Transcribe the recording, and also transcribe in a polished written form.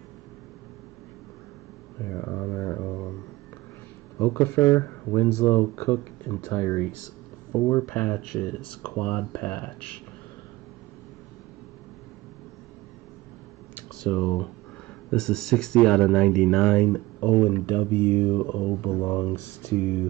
Their honor, Okafor, Winslow, Cook, and Tyrese. 4 patches, quad patch. So this is 60 out of 99. O and W. O belongs to